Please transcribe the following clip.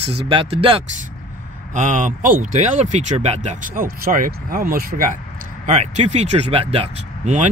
This is about the ducts. Oh, the other feature about ducts. Oh, sorry, I almost forgot. All right, two features about ducts. One,